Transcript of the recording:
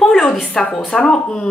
Poi volevo di sta cosa, no?